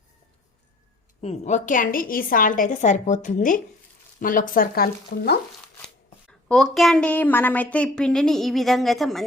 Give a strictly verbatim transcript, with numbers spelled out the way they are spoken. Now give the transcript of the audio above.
Okay అండి, ఈ salt అయితే సరిపోతుంది. మళ్ళీ ఒకసారి కలుపుకుందాం. ఓకే అండి, మనమైతే ఈ పిండిని ఈ విధంగా అయితే.